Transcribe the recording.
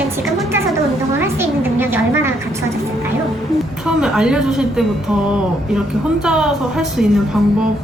지금 혼자서도 운동을 할 수 있는 능력이 얼마나 갖추어졌을까요? 처음에 알려주실 때부터 이렇게 혼자서 할 수 있는 방법.